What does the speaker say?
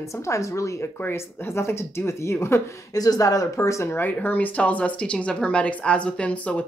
And sometimes really Aquarius has nothing to do with you. It's just that other person, right? Hermes tells us, teachings of Hermetics, as within, so